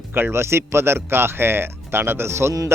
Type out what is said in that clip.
மக்கள் வசிப்பதற்காக தனது சொந்த